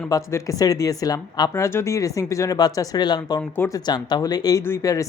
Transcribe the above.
বাচ্চাদেরকে ছেড়ে দিয়েছিলাম। আপনারা যদি রেসিং পিজনের বাচ্চা ছেড়ে লালন পালন করতে চান তাহলে এই দুই পেয়ার।